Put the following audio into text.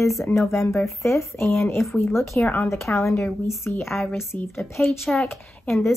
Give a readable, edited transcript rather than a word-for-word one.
Is November 5th, and if we look here on the calendar, we see I received a paycheck, and this